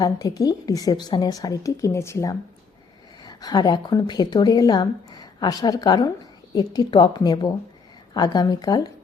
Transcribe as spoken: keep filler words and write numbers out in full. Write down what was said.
এখান থেকেই রিসেপশানের শাড়িটি কিনেছিলাম। আর এখন ভেতরে এলাম, আসার কারণ একটি টপ নেব আগামীকাল।